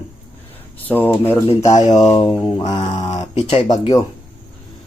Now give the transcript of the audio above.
So, meron din tayong pichay bagyo.